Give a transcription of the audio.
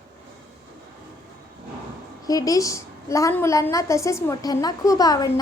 ही dish लहान मुलांना तसेच मोठ्यांना खूप आवडणार.